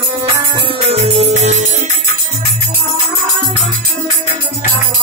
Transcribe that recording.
(no speech)